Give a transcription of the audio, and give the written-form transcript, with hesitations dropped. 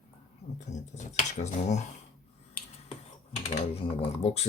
No to nie ta zatyczka znowu. Dwa różne matchboxy.